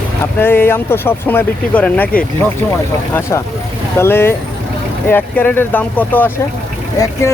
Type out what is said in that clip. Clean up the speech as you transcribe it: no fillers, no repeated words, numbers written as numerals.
আপনি এই আম তো সব সময় বিক্রি করেন নাকি? সব সময়। আচ্ছা, তাহলে এই এক ক্যারেটের দাম কত আসে? এক।